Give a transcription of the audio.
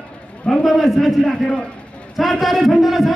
भगवान्लाई साँची राखेर चार तारे झन्डालाई।